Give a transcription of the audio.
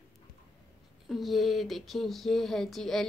ये देखें, ये है जी।